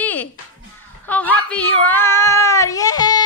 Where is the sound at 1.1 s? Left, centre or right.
Centre.